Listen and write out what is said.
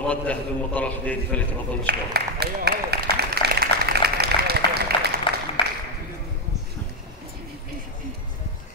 رده بن مطر الحديدي، فليتفضل مشكورا.